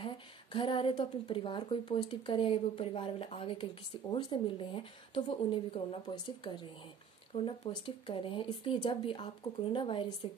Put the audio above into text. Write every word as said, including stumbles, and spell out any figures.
है। घर आ रहे हैं तो अपने परिवार को भी पॉजिटिव कर रहे हैं, अगर वो परिवार वाले आगे कहीं किसी और से मिल रहे हैं तो वो उन्हें भी कोरोना पॉजिटिव कर रहे हैं, कोरोना पॉजिटिव कर रहे हैं। इसलिए जब भी आपको कोरोना वायरस से।